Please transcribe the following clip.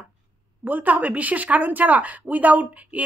বলতে হবে বিশেষ কারণ ছাড়া উইদাউট।